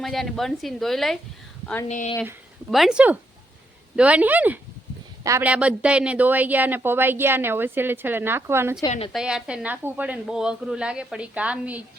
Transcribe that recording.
મજાની બંસીને ધોઈ લઈ અને બનશું દોવાની હે ને. તો આપણે આ બધાને દોવાઈ ગયા અને પવાઈ ગયા અને હવે છેલ્લે છેલ્લે નાખવાનું છે અને તૈયાર થઈને નાખવું પડે ને બહુ અઘરું લાગે, પણ એ કામ.